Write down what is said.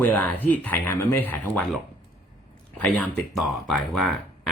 เวลาที่ถ่ายงานมันไม่ได้ถ่ายทั้งวันหรอก พยายามติดต่อไปว่า